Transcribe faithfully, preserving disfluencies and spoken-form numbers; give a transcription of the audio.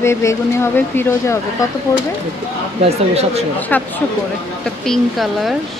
বেগুনি হবে, ফিরোজা হবে। কত পড়বে? প্রাইস থাকবে সাতশো। সাতশো করে। একটা পিঙ্ক কালার।